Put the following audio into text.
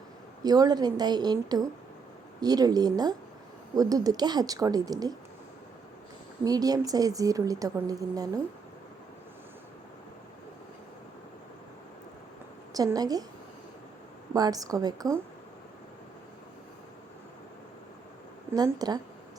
7ರಿಂದ 8 ಈರುಳ್ಳಿಯನ್ನು ಉದ್ದುದ್ದಕ್ಕೆ ಹಚ್ಕೊಂಡಿದ್ದೀನಿ. Medium size ಈರುಳ್ಳಿ ತೊಗೊಂಡಿದ್ದೀನಿ ನಾನು. ಚೆನ್ನಾಗಿ ಬಾಡಿಸ್ಕೋಬೇಕು. ನಂತರ.